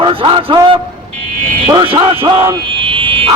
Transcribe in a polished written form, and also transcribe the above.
প্রশাসন।